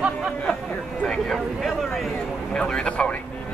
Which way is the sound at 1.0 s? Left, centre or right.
Centre.